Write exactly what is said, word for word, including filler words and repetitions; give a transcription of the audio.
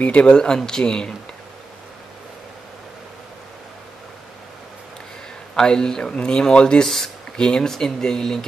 Beatable Unchained. I'll name all these games in the link.